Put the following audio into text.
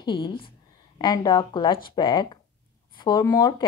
Heels and a clutch bag. For more.